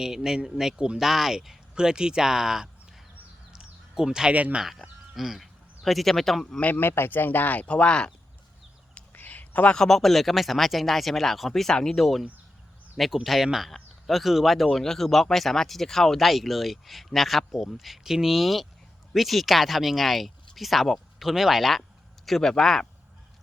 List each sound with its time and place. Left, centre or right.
0.0 s speech: centre
3.5 s a sound: centre
4.3 s speech: right
5.1 s speech: centre
6.7 s speech: left; by 8.1 s centre
9.1 s a sound: left
9.6 s speech: centre
13.2 s speech: centre